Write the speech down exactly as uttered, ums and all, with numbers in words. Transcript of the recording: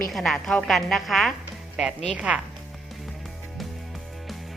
มีขนาดเท่ากันนะคะ แบบนี้ค่ะ